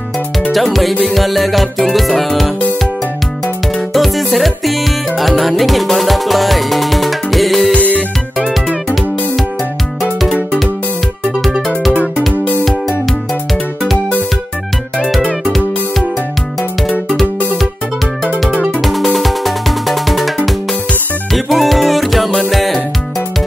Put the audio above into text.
Chamei biik ng'alekab chunguza. Tos isereti anan ingil bandab tai? Ibur chamanet.